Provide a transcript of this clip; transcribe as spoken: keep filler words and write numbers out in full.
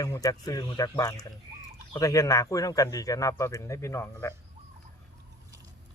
รู้จักชื่อรู้จักบ้านกัน พอแต่เห็นหน้าคุยนำกันดีก็นับว่าเป็นไทพี่น้องกันแหละ